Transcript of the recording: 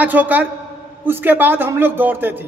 होकर उसके बाद हम लोग दौड़ते थे।